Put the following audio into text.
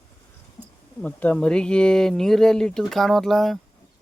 ಮತ್ತು ಮರಿಗೆ ನೀರು ಎಲ್ಲಿ ಇಟ್ಟದ್ದು ಕಾಣುವತ್ಲ.